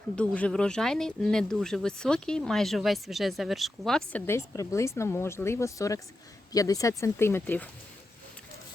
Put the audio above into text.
Дуже врожайний, не дуже високий, майже весь вже завершкувався, десь приблизно, можливо, 40-50 сантиметрів.